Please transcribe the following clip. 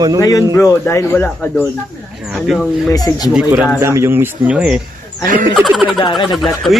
Ngayon bro, dahil wala ka doon, ano ang message mo kay Hindi ko Dara? ramdam yung miss nyo eh. Ano ang message mo kay Dara? Naglat kami.